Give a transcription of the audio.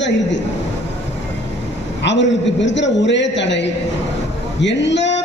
தான் இருக்கு. அவர்களுக்கு இப்ப இருக்கிற ஒரே தடை என்ன?